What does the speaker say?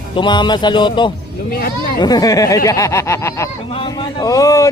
Tumama sa loto. Lumiat na. Tumama na. Oh.